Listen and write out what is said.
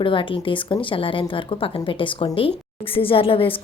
ఇప్పుడు వాటిని తీసుకొని చల్లారేంత వరకు పక్కన పెట్టేసుకోండి. మిక్సీ జార్లో వేసుకుని.